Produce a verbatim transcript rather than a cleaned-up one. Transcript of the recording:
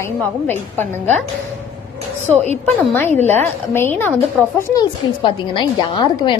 Time ஆகும், wait பண்ணுங்க. So இப்போ நம்ம இதில் மெயினாக வந்து ப்ரொஃபஷனல் ஸ்கில்ஸ் பார்த்தீங்கன்னா யாருக்கு வேணாலும்.